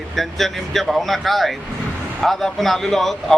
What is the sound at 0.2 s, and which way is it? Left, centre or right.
A man's voice, centre.